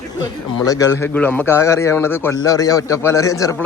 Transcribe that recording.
നമ്മള് ഗൾഹ നമുക്ക് ആകെ അറിയാവുന്നത് കൊല്ലം അറിയാം, ഒറ്റപ്പാലം അറിയാം, ചെറുപ്പം.